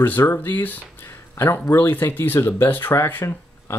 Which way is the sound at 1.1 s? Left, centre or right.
Left.